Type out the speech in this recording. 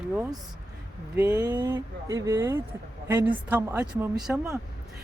Ve evet, henüz tam açmamış ama.